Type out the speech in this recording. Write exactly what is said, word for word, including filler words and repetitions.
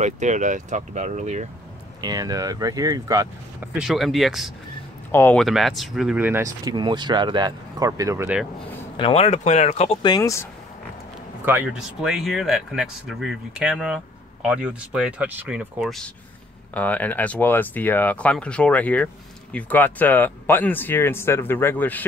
Right there that I talked about earlier. And uh, right here you've got official M D X all-weather mats. Really, really nice for keeping moisture out of that carpet over there. And I wanted to point out a couple things. You've got your display here that connects to the rear view camera, audio display, touchscreen, of course, uh, and as well as the uh, climate control right here. You've got uh, buttons here instead of the regular shift.